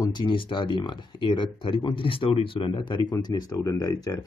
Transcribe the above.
Continuous ta'aa deemaadha. A irratti tarii continuous ta'uu dhiisuu danda'a, tarii continuous ta'uu danda'a jechaadha.